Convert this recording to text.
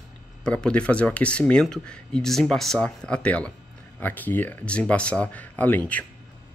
Para poder fazer o aquecimento e desembaçar a tela. Aqui, desembaçar a lente.